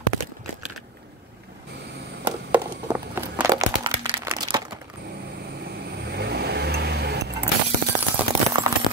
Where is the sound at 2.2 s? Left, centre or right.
Centre.